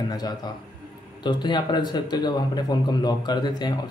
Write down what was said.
करना चाहता। दोस्तों यहाँ पर देख सकते हो जब हम अपने फ़ोन को हम लॉक कर देते हैं और।